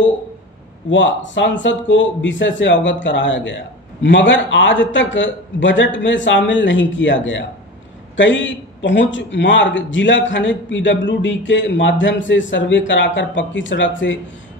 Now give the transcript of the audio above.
व सांसद को विषय से अवगत कराया गया, मगर आज तक बजट में शामिल नहीं किया गया। कई पहुंच मार्ग जिला खनिज PWD के माध्यम से सर्वे कराकर पक्की सड़क से।